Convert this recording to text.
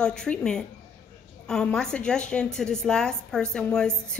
Treatment. My suggestion to this last person was